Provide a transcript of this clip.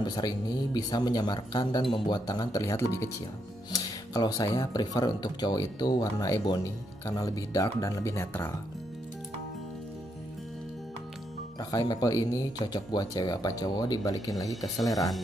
Besar ini bisa menyamarkan dan membuat tangan terlihat lebih kecil. Kalau saya prefer untuk cowok itu warna ebony karena lebih dark dan lebih netral. Rakai maple ini cocok buat cewek apa cowok, dibalikin lagi ke selera Anda.